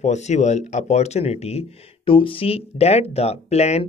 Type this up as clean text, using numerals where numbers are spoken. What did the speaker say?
Possible opportunity to see that the plan.